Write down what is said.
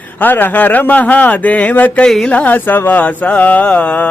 హర హర Mahadeva కైలాసవాస.